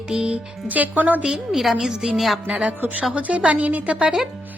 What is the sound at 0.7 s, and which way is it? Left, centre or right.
Speech, right.